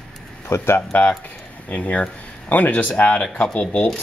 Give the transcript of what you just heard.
Put that back in here. I'm gonna just add a couple bolts.